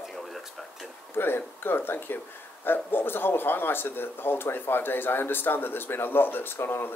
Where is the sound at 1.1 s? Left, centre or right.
Left.